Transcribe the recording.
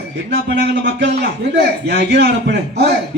என்ன பண்ணாங்க அந்த மக்கள் எல்லாம்? என்ன? என் ஐயனாரப்பனை.